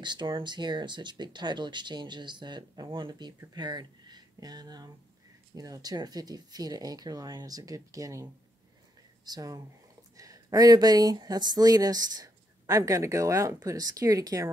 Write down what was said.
Storms here and such big tidal exchanges that I want to be prepared. And, you know, 250 feet of anchor line is a good beginning. So, all right, everybody, that's the latest. I've got to go out and put a security camera.